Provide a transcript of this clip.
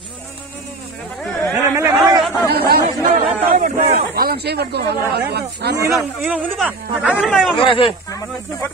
మెల్ల మెల్ల.